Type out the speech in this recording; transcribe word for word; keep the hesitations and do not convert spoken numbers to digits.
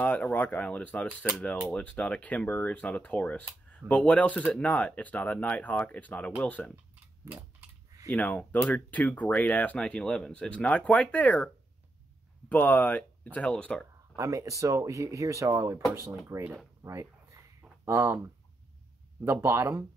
Not a Rock Island. It's not a Citadel. It's not a Kimber. It's not a Taurus. Mm-hmm. But what else is it not? It's not a Nighthawk. It's not a Wilson. Yeah. You know, those are two great-ass nineteen elevens. It's not quite there, but it's a hell of a start. I mean, so he, here's how I would personally grade it, right? Um, the bottom.